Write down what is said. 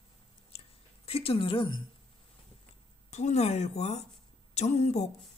퀵정렬은 분할과 정복.